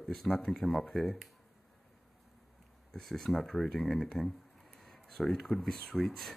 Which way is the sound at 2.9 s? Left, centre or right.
Centre.